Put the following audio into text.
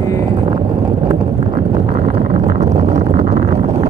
(no speech)